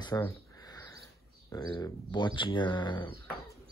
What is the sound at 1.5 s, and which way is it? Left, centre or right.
Speech, centre.